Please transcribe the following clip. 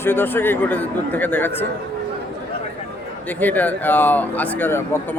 সেই দর্শক, এই গরুটা দূর থেকে দেখাচ্ছি, দেখি এটা আজকের বর্তমান।